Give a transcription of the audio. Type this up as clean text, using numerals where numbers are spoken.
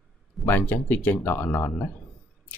បាទអញ្ចឹងគឺចេញដកអនន្តណា។